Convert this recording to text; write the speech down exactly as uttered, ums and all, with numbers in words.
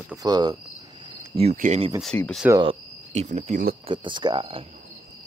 What the fuck? You can't even see what's up, even if you look at the sky.